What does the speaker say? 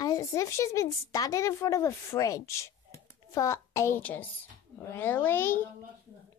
And it's as if she's been standing in front of a fridge for ages. Really?